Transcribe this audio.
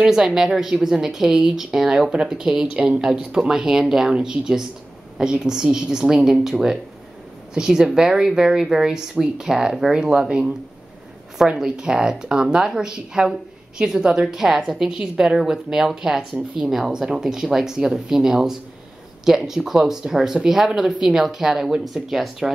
As soon as I met her, she was in the cage, and I opened up the cage, and I just put my hand down, and she just, as you can see, she just leaned into it. So she's a very, very, very sweet cat, very loving, friendly cat. Not how she's with other cats. I think she's better with male cats and females. I don't think she likes the other females getting too close to her. So if you have another female cat, I wouldn't suggest her.